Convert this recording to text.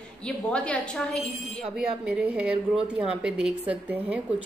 ये बहुत ही अच्छा है। इसलिए अभी आप मेरे हेयर ग्रोथ यहाँ पे देख सकते हैं, कुछ।